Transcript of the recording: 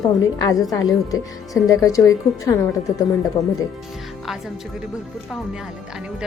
पाहुणे आजच आले होते. संध्याकाळच्या वेळी खूप छान वाटत होतं मंडपामध्ये. आज आमच्या घरी भरपूर पाहुणे आलेत आणि उद्या.